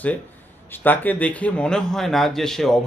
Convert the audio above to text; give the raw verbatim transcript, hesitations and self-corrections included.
তাকে দেখে মনে হয় না যে সে।